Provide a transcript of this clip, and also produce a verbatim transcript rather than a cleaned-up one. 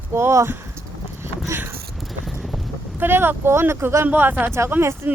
그래갖고 오늘 그걸 모아서 저금했습니다.